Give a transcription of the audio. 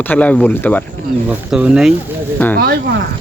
থাকলে আমি বলতে পারেন। বক্তব্য নেই। হ্যাঁ।